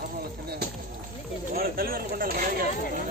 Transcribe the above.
వాళ్ళ తల్లిదండ్రులు ఉండాలి.